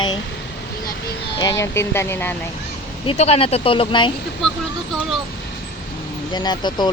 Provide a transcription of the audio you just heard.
Ingat, ingat. Ayan yung tinda ni nanay. Dito ka natutulog, Nay? Dito po ako natutulog. Diyan natutulog.